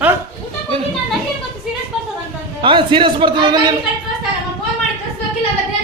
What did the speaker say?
ಹಾಂ. ಊಟ ಕೊಟ್ಟಿನ, ನಂಗೇನ್ ಗೊತ್ತು ಸೀರಿಯಸ್ ಬರ್ತದಂತಂದು. ಹಾಂ, ಸೀರಿಯಸ್ ಬರ್ತದೆ ಅಂದ್ರೆ ನೀನು ಫೋನ್ ಮಾಡಿ ಕರ್ಸ್ಬೇಕಿಲ್ಲ.